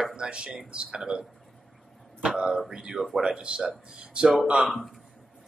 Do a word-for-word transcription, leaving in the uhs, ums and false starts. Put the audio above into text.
Recognize shame. This is kind of a uh, redo of what I just said. So um,